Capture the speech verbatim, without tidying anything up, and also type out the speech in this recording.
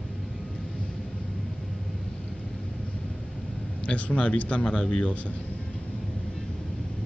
Es una vista maravillosa.